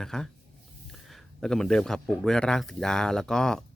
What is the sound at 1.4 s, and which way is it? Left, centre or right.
Speech, centre.